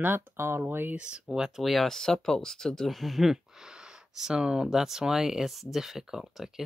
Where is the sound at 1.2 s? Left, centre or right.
Centre.